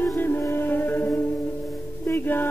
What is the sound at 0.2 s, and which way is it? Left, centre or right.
Music, left.